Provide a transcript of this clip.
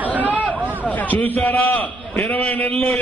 చూసారా, 20 నెలలు.